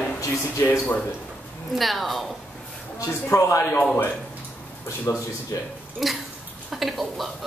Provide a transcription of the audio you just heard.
Juicy J is worth it. No. She's pro Heidi all the way, but she loves Juicy J. I don't love